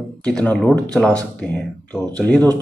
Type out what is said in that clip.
कितना लोड चला सकते हैं। तो चलिए दोस्तों।